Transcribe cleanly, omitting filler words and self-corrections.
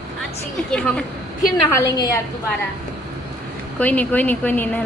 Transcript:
अच्छी कि हम फिर नहा लेंगे यार दोबारा। कोई नहीं, कोई नहीं, कोई नहीं।